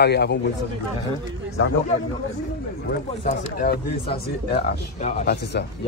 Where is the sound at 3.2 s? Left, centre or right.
Left.